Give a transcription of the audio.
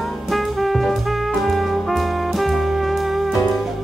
(no speech)